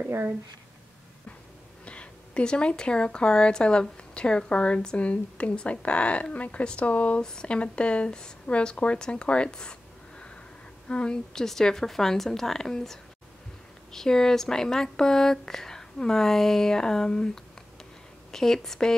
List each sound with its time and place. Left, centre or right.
1.9 s a woman's voice: left
7.2 s speech: centre
18.3 s speech: centre